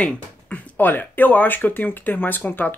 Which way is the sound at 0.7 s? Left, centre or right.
Left.